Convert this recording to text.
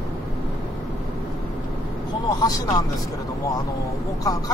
この橋なんですけれども、もう